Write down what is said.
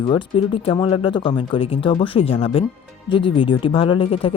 Viewers, ভিডিওটি কেমন লাগলো তো কমেন্ট করে কিন্তু অবশ্যই জানাবেন। যদি ভিডিওটি ভালো লেগে থাকে।